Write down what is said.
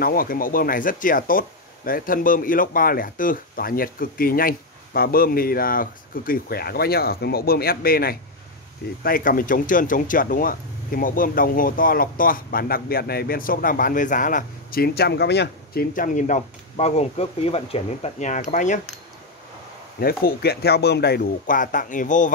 Nóng ở cái mẫu bơm này rất chi là tốt. Đấy, thân bơm inox 304 tỏa nhiệt cực kỳ nhanh và bơm thì là cực kỳ khỏe các bác nhá. Ở cái mẫu bơm SB này thì tay cầm thì chống trơn chống trượt đúng không ạ? Thì mẫu bơm đồng hồ to lọc to bản đặc biệt này bên shop đang bán với giá là 900 các bác nhá, 900.000 đồng, bao gồm cước phí vận chuyển đến tận nhà các bác nhé. Đấy, phụ kiện theo bơm đầy đủ, quà tặng thì vô.